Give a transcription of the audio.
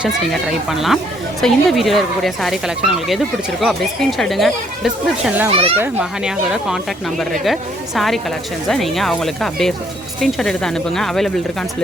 நீங்கள் ட்ரை பண்ணலாம். ஸோ இந்த வீடியோவில் இருக்கக்கூடிய சாரீ கலெக்ஷன் உங்களுக்கு எது பிடிச்சிருக்கோ அப்படியே ஸ்க்ரீன்ஷாட் எடுங்க. டிஸ்கிரிப்ஷனில் உங்களுக்கு மகானியாஸோட காண்டாக்ட் நம்பர் இருக்குது. சாரீ கலெக்ஷன்ஸை நீங்கள் அவங்களுக்கு அப்படியே ஸ்க்ரீன்ஷாட் எடுத்து அனுப்புங்க. அவைலபிள் இருக்கான்னு சொல்லி.